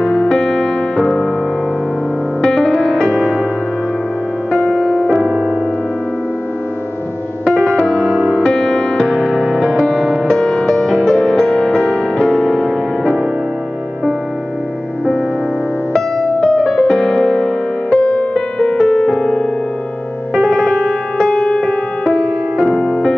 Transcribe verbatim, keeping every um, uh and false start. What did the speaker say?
(no speech)